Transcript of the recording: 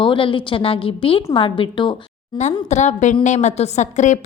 ಬೌಲಲ್ಲಿ ಚೆನ್ನಾಗಿ ಬೀಟ್ ಮಾಡಿಬಿಟ್ಟು ನಂತರ ಬೆಣ್ಣೆ ಮತ್ತು ಸಕ್ಕರೆ.